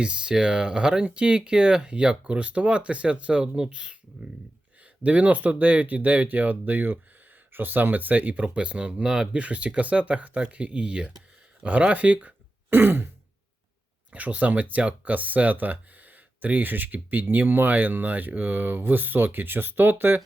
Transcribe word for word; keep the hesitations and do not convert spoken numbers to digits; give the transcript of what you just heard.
Е, Гарантійки, як користуватися, це, ну, дев'яносто дев'ять і дев'ять я віддаю, що саме це і прописано. На більшості касетах так і є. Графік, що саме ця касета трішечки піднімає на е, високі частоти.